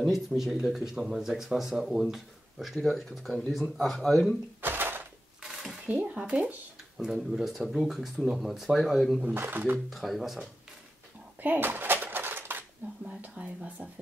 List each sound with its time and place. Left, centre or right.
0.0 s speech: centre
4.6 s a sound: right
5.4 s a sound: centre
6.1 s speech: centre
7.0 s speech: centre
9.2 s speech: right
9.8 s speech: centre
11.4 s a sound: right
13.2 s speech: right